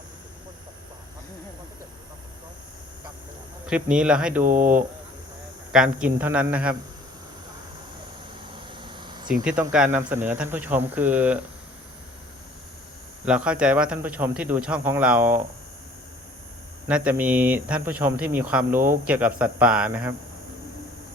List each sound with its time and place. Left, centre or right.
3.7 s a man's voice: centre
8.5 s vehicle: centre
9.4 s speech: centre
13.2 s a man's voice: centre
16.9 s a man's voice: centre